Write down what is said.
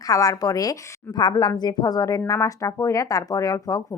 খাওয়ার পরে ভাবলাম যে ফজরের নামাজটা পড়ে তারপরে অল্প ঘুম।